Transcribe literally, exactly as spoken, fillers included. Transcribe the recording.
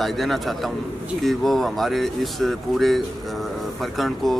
देना चाहता हूं कि वो हमारे इस पूरे प्रकरण को।